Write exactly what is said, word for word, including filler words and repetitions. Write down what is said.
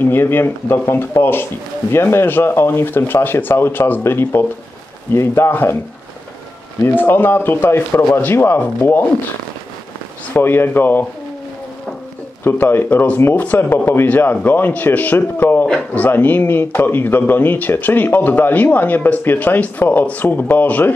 Nie wiem, dokąd poszli. Wiemy, że oni w tym czasie cały czas byli pod jej dachem. Więc ona tutaj wprowadziła w błąd swojego tutaj rozmówcę, bo powiedziała: gońcie szybko za nimi, to ich dogonicie. Czyli oddaliła niebezpieczeństwo od sług Bożych.